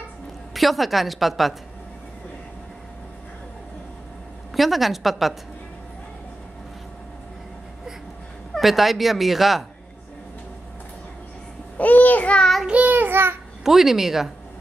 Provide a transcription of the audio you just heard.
Ποιον θα κάνεις πατ-πατ; Ποιον θα κάνεις πατ-πατ; Πετάει μια μύγα. Μύγα, μύγα. Πού είναι η μύγα;